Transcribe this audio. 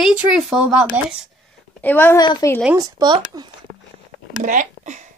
Be truthful about this. It won't hurt her feelings, but...